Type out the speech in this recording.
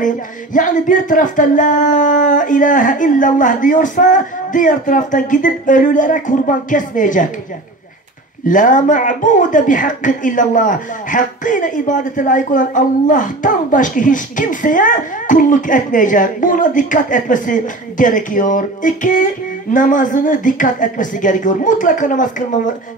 Yani bir tarafta la ilahe illallah diyorsa diğer taraftan gidip ölülere kurban kesmeyecek. La ma'bude bihakkın illallah. Hakkıyla ibadete layık olan Allah'tan başka hiç kimseye kulluk etmeyecek. Buna dikkat etmesi gerekiyor. İki, namazını dikkat etmesi gerekiyor. Mutlaka namaz.